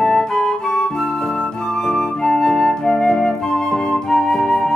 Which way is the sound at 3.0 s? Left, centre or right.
Centre.